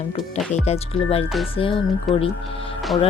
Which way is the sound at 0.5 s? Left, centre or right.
Centre.